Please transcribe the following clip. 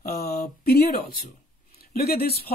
period also. Look at this.